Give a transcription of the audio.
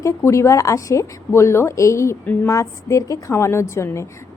20 বার আসে বলল এই মাছদেরকে খাওয়ানোর জন্যে।